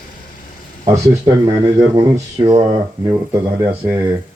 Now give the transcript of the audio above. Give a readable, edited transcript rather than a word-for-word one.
Assistant manager म्हणून सेवानिवृत्त झाले असे.